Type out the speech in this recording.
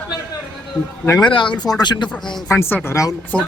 ഞങ്ങള് രാഹുൽ ഫൗണ്ടേഷന്റെ ഫ്രണ്ട്സ് കേട്ടോ. രാഹുൽ.